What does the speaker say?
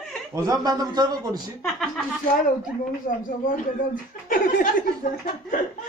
O zaman ben de bu tarafa konuşayım. Biz ısrarla oturmamız lazım. Sabaha kadar.